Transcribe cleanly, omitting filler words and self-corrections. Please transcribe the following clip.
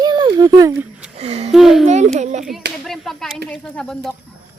Libreng pagkain kayo sa bundok.